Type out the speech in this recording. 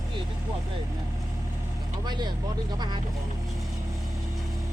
นี่จะควบได้เนี่ย เอาไว้เลยบ่ดึงกลับมาหาเจ้าของ